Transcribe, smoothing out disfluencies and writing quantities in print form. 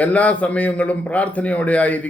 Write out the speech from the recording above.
എല്ലാ സമയങ്ങളും പ്രാർത്ഥനയോടെ ആയിരിക്കും.